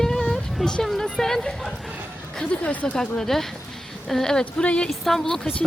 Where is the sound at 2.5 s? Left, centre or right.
Centre.